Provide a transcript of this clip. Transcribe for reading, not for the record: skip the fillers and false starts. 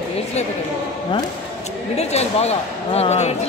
Middle చేయాలి బాగా.